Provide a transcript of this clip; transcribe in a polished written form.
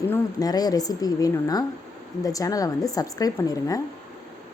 இன்னும் நிறைய ரெசிபி வேணும்னா இந்த சேனலை வந்து சப்ஸ்கிரைப் பண்ணிடுங்க.